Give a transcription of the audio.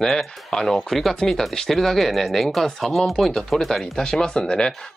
ね。クリカ積み立てしてるだけでね、年間3万ポイント取れたりいたしますんでね。